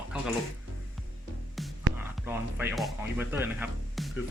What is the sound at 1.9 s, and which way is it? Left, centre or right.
Music, right.